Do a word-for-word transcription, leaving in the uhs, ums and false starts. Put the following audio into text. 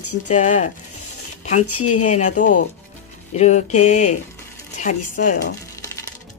진짜 방치해놔도 이렇게 잘 있어요.